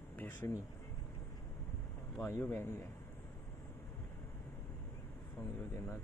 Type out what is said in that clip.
50米，往右边一点，风有点那。